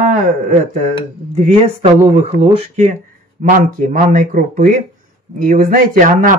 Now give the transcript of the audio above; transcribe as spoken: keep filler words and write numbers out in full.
Это, две столовых ложки манки, манной крупы. И вы знаете, она